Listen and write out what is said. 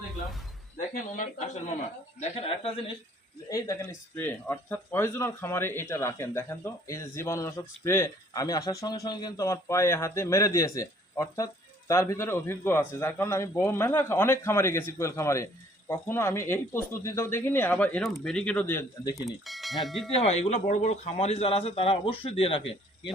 দেখলাম, দেখেন ওনার আসেন মামা, দেখেন একটা জিনিস, এই দেখেন স্প্রে, অর্থাৎ কয়জনের খামারে এটা রাখেন দেখেন তো, এই যে জীবাণুনাশক স্প্রে আমি আসার সঙ্গে সঙ্গে কিন্তু আমার পায়ে হাতে মেরে দিয়েছে, অর্থাৎ তার ভিতরে অভিজ্ঞ আছে, যার কারণে আমি বহু মেলা অনেক খামারে গেছি, কোয়েল খামারে কখনো আমি এই প্রস্তুতিটাও দেখিনি, আবার এরকম ব্যারিকেডও দিয়ে দেখিনি। হ্যাঁ, দিতে হয়, এগুলো বড় বড় খামারি যারা আছে তারা অবশ্যই দিয়ে রাখে।